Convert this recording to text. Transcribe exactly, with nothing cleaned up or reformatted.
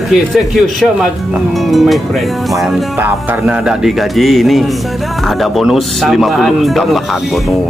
Okay, thank you so much, my friend. Mantap, karena ada digaji ini ada bonus lima puluh Tambahan bonus. Tambahan bonus.